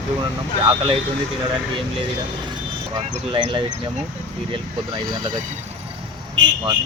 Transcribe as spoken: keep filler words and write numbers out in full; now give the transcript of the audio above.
ఉన్నాం. ఆకలి అవుతుంది, తినడానికి ఏం లేదు ఇక్కడ. పాస్బుక్ లైన్లో పెట్టినాము సీరియల్. పొద్దున ఐదు గంటలకు వచ్చి మార్నింగ్.